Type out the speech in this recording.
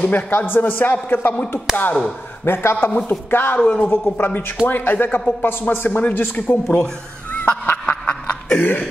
Do mercado dizendo assim, ah, porque tá muito caro. O mercado tá muito caro, eu não vou comprar Bitcoin. Aí daqui a pouco passa uma semana e ele diz que comprou.